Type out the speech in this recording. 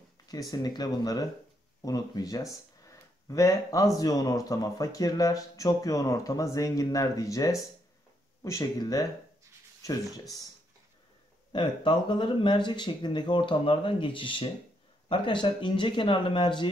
Kesinlikle bunları unutmayacağız. Ve az yoğun ortama fakirler, çok yoğun ortama zenginler diyeceğiz. Bu şekilde çözeceğiz. Evet, dalgaların mercek şeklindeki ortamlardan geçişi. Arkadaşlar ince kenarlı merceği